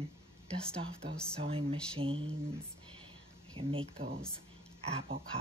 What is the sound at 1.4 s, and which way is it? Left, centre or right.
Music, right.